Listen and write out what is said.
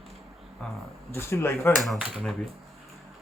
Justin Liger ಏನೋ ಅನ್ಸುತ್ತೆ may be.